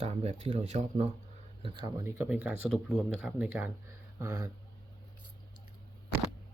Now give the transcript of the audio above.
ตามแบบที่เราชอบเนาะนะครับ อันนี้ก็เป็นการสรุปรวมนะครับในการ